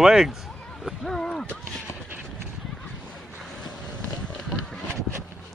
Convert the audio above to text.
Eggs.